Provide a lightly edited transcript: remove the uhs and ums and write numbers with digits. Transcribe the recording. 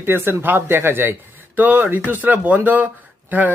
Irritation ভাব দেখা যায়। তো ঋতুস্রাব বন্ধ।